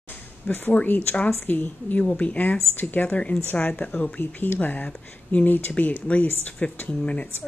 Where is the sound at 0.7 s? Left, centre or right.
Left.